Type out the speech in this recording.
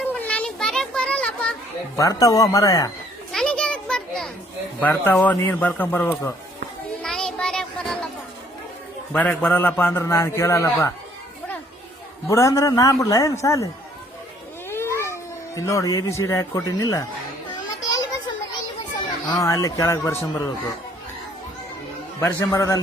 ನನಗೆ ಬರಕ್ ಬರಲ್ಲಪ್ಪ. ಬರ್ತಾವೋ ಮರಯ. ನನಗೆ ಎದಕ್ ಬರ್ತ? ಬರ್ತಾವೋ, ನೀನ್ ಬರ್ಕೊಂಡ್ ಬರ್ಬೇಕು. ನನಗೆ ಬರಕ್ ಬರಲ್ಲಪ್ಪ. ಬರಕ್ ಬರಲ್ಲಪ್ಪ ಅಂದ್ರೆ ನಾನು ಕೇಳಲ್ಲಪ್ಪ. ಬಿಡು. ಬಿಡು ಅಂದ್ರೆ ನಾ ಬಿಡ್ಲ ಏನ್ ಸಾಲಿ? ಇಲ್ಲಿ ನೋಡಿ, ABCD ಹಾಕಿ ಕೊಟ್ಟಿನಿಲ್ಲ? ಮತ್ತೆ ಎಲ್ಲಿ ಬರ್ಸಂಬರ್ಲಿ? ಇಲ್ಲಿ ಬರ್ಸಂಬರ್ಲಿ? ಹಾ, ಅಲ್ಲಿ ಕೆಳಗೆ ಬರ್ಸ್ಕೊಂಬರ್ಬೇಕು. ಬರ್ಸ್ಕೊಂಬರೋದಲ್ಲಿ.